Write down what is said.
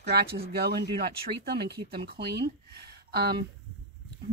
Scratches go and do not treat them and keep them clean.